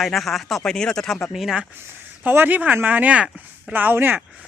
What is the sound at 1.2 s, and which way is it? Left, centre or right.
Speech, centre.